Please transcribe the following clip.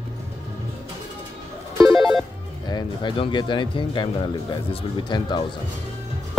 And if I don't get anything, I'm gonna leave, guys. This will be 10,000.